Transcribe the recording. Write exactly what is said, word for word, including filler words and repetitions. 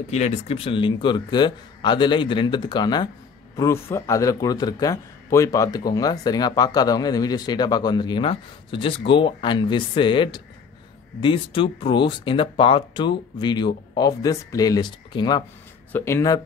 கீழே டிஸ்கிரிப்ஷன் லிங்க்கும் இருக்குது. அதில் இது ரெண்டுத்துக்கான ப்ரூஃப் அதில் கொடுத்துருக்கேன், போய் பார்த்துக்கோங்க, சரிங்களா? பார்க்காதவங்க இந்த வீடியோ ஸ்ட்ரெயிட்டாக பார்க்க வந்திருக்கீங்கன்னா, so just go and visit these two proofs in the part two video of this playlist, ஓகேங்களா? So inner.